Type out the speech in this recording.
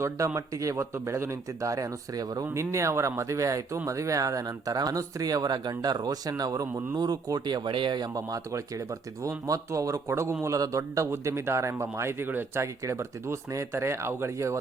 ದೊಡ್ಡ ಮಟ್ಟಿಗೆ ಇವತ್ತು ಬೆಳೆದು ನಿಂತಿದ್ದಾರೆ ಅನುಶ್ರೀ ಅವರು. ನಿನ್ನೆ ಅವರ ಮದುವೆ ಆಯಿತು. ಮದುವೆ ಆದ ನಂತರ ಅನುಶ್ರೀ ಅವರ ಗಂಡ ರೋಷನ್ ಅವರು 300 ಕೋಟಿಯ ಒಡೆಯ ಎಂಬ ಮಾತುಗಳು ಕೇಳಿ ಬರ್ತಿದ್ವು ಮತ್ತು ಅವರು ಕೊಡಗು ಮೂಲದ ದೊಡ್ಡ ಉದ್ಯಮಿದಾರ ಎಂಬ ಮಾಹಿತಿಗಳು ಹೆಚ್ಚಾಗಿ ಕೇಳಿ ಬರ್ತಿದ್ವು. ಸ್ನೇಹಿತರೆ, ಅವುಗಳಿಗೆ.